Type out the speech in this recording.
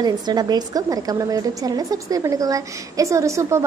Instant அப்டேட்ஸ்க்கு மறக்காம நம்ம YouTube சேனலை சப்ஸ்கிரைப் பண்ணிக்கோங்க. எஸ், ஒரு சூப்பர்.